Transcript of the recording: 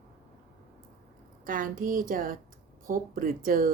การที่จะพบหรือเจอ